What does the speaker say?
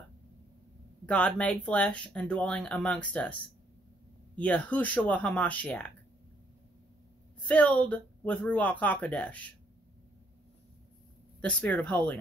God made flesh and dwelling amongst us. Yahushua HaMashiach, filled with Ruach HaKodesh, the Spirit of holiness.